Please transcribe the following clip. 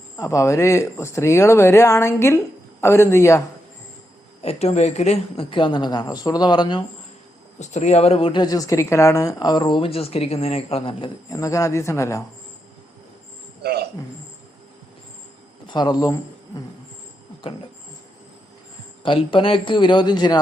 അപ്പൊ അവര് സ്ത്രീകൾ വരികയാണെങ്കിൽ അവരെന്ത് ചെയ്യുക? ഏറ്റവും ബേക്കിൽ നിൽക്കുക എന്നുള്ളതാണ്. റസൂലുള്ളാഹി പറഞ്ഞു, സ്ത്രീ അവർ വീട്ടിൽ വെച്ച് നിസ്കരിക്കലാണ് അവർ റൂമിൽ വെച്ച് നിസ്കരിക്കുന്നതിനേക്കാൾ നല്ലത് എന്നൊക്കെ ഹദീസ് ഉണ്ടല്ലോ. ഫറലും ഒക്കെ ഉണ്ട്. കൽപ്പനയ്ക്ക് വിരോധം ചെയ്യാൻ.